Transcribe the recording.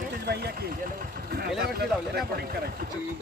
गेल्या वर्षी लावले ना. रेकॉर्डिंग करायची.